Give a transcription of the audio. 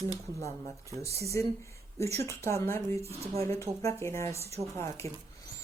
Kullanmak diyor. Sizin üçü tutanlar büyük ihtimalle toprak enerjisi çok hakim.